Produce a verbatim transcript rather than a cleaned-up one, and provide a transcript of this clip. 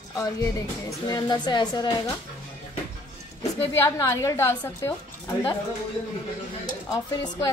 और ये देखिए इसमें अंदर से ऐसे रहेगा, इसमें भी आप नारियल डाल सकते हो अंदर। और फिर इसको।